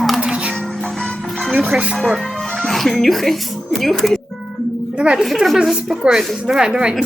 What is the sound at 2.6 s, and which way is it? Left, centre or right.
Speech, centre.